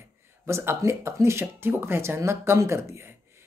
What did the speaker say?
बस आपने अपनी शक्ति को पहचानना कम कर दिया है।